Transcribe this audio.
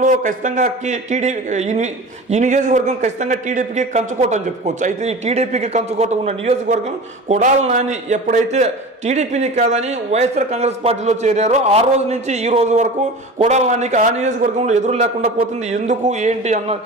ఖచ్చితంగా ఈ నియోజకవర్గం ఖచ్చితంగా టీడీపీకి కంచుకోట అని చెప్పుకోవచ్చు. అయితే ఈ టీడీపీకి కంచుకోట ఉన్న నియోజకవర్గం కొడాలి నాని ఎప్పుడైతే టీడీపీని కాదని వైఎస్ఆర్ కాంగ్రెస్ పార్టీలో చేరారో ఆ రోజు నుంచి ఈ రోజు వరకు కొడాలి నానికి ఆ నియోజకవర్గంలో ఎదురు లేకుండా పోతుంది. ఎందుకు ఏంటి అన్న